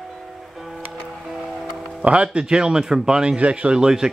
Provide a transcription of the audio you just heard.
I hope the gentleman from Bunnings actually leaves a